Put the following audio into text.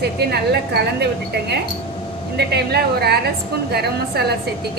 சேர்த்து நல்லா கலந்து விட்டுட்டேங்க. இந்த டைமில் ஒரு அரை ஸ்பூன் கரம் மசாலா சேர்த்திக்கிறேன்.